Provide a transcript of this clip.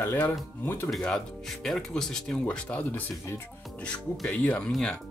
Galera, muito obrigado. Espero que vocês tenham gostado desse vídeo. Desculpe aí a minha